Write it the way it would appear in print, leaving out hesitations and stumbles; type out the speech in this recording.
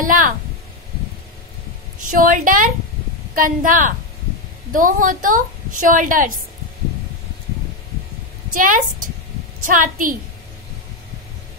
गला। शोल्डर कंधा, दो हो तो शोल्डर्स। चेस्ट छाती।